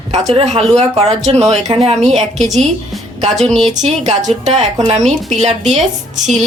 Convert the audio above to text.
গাজরের হালুয়া করার জন্য এখানে আমি 1 কেজি গাজর নিয়েছি। গাজরটা এখন আমি পিলার দিয়ে ছিলে।